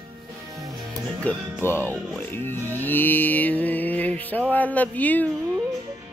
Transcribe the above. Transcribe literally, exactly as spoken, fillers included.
Good boy. Yeah, so I love you.